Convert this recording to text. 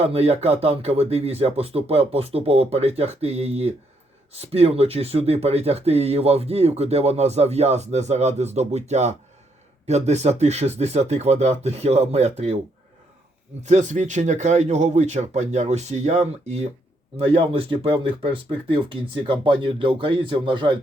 Яка танкова дивізія поступово перетягти її з півночі сюди, перетягти її в Авдіївку, де вона зав'язне заради здобуття 50-60 квадратних кілометрів. Це свідчення крайнього вичерпання росіян і наявності певних перспектив в кінці кампанії для українців. На жаль,